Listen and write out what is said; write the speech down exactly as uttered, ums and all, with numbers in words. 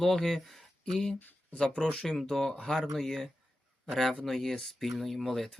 І запрошуємо до гарної, ревної спільної молитви.